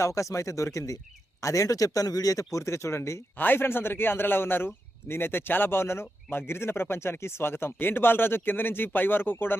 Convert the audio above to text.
అవకాశం అయితే దొరికింది. అదేంటో చెప్తాను, వీడియో అయితే పూర్తిగా చూడండి. హాయ్ ఫ్రెండ్స్, అందరికీ అందరూ ఎలా ఉన్నారు? నేనైతే చాలా బాగున్నాను. మా గిరిజన ప్రపంచానికి స్వాగతం. ఏంటి బాలరాజు కింద నుంచి పై వరకు కూడా